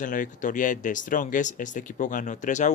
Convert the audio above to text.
En la victoria de The Strongest, este equipo ganó 3-1.